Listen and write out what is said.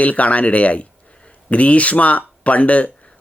കാണാനിടയായി. ഗ്രീഷ്മ പണ്ട്